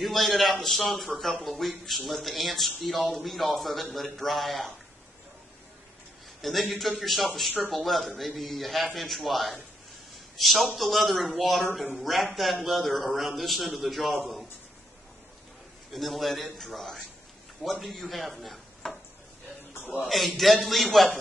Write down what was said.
You laid it out in the sun for a couple of weeks and let the ants eat all the meat off of it and let it dry out. And then you took yourself a strip of leather, maybe a half inch wide, soak the leather in water and wrap that leather around this end of the jawbone, and then let it dry. What do you have now? A deadly weapon.